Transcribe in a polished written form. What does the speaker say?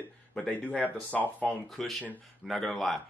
But they do have the soft foam cushion. I'm not gonna lie.